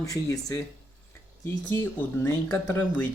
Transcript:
Їсти, тільки одненька травичка.